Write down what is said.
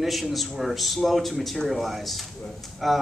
Munitions were slow to materialize.